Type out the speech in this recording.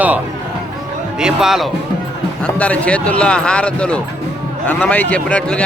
దీపాలు, అందరి చేతుల్లో హారతులు. అన్నమయ్య చెప్పినట్లుగా.